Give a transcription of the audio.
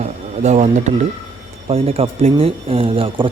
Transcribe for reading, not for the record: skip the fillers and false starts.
ഇതാ വന്നിട്ടുണ്ട്. അപ്പോൾ അതിന്റെ കപ്ലിങ് ഇതാ.